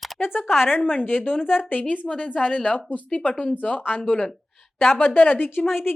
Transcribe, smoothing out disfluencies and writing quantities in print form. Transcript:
याचं कारण म्हणजे 2023 मध्ये झालेलं कुस्तीपटूंचं आंदोलन. त्याबद्दल अधिकची माहिती.